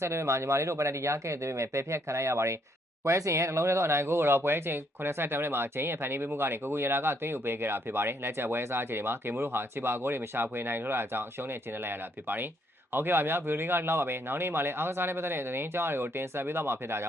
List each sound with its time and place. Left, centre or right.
0.0 s speech: right